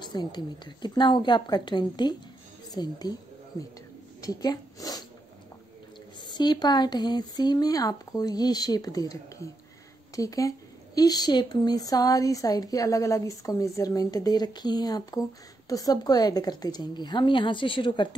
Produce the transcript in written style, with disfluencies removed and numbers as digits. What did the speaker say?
Centimetre. कितना हो गया आपका? 20 सेंटीमीटर। ठीक है, सी पार्ट है, सी में आपको ये शेप दे रखी है। ठीक है, इस शेप में सारी साइड के अलग अलग इसको मेजरमेंट दे रखी है आपको, तो सबको ऐड करते जाएंगे। हम यहाँ से शुरू करते।